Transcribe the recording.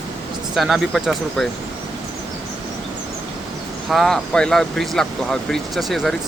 चना भी 50 रुपये. हा पहिला ब्रिज लागतो, हा ब्रिजच्या शेजारीच.